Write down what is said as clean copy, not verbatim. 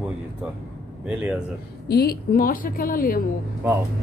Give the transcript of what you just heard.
Bonito, ó. Beleza. E mostra aquela ali, amor. Qual?